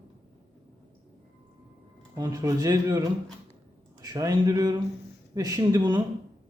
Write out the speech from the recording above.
Ctrl C diyorum. Aşağı indiriyorum. Ve şimdi bunu